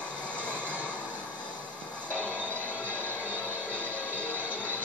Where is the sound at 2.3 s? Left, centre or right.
Right.